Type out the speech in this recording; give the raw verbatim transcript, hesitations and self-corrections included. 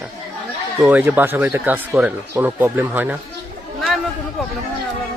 তো এই যে বাসা বাড়িতে কাজ করেন, কোনো প্রবলেম হয় না? না, আমার কোনো প্রবলেম হয় না। আল্লাহর।